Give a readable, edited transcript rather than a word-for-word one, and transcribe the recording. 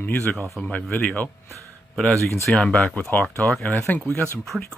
Music off of my video. But as you can see, I'm back with HawkTalk, and I think we got some pretty